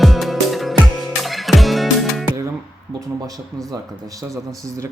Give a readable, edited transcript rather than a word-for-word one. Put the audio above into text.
Telegram botunu başlattığınızda arkadaşlar, zaten siz direkt